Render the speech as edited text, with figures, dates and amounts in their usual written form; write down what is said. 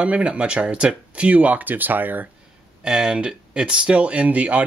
Maybe not much higher, it's a few octaves higher, and it's still in the